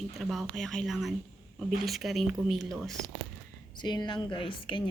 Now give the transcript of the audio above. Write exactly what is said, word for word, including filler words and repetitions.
Trabaho, kaya kailangan mabilis ka rin kumilos. So, yun lang guys. Kanya.